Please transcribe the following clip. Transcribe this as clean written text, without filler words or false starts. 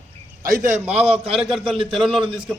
అయితే మా కార్యకర్తల్ని తెలంగాణ తీసుకు.